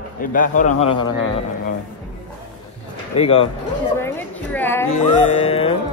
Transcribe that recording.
Hey, back. Hold on, hold on, hold on, hold on, hold on. There you go. She's wearing a dress. Yeah.